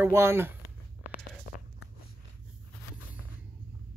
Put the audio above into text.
One.